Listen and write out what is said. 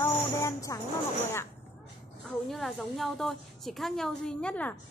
Nâu đen trắng thôi mọi người ạ. Hầu như là giống nhau thôi, chỉ khác nhau duy nhất là.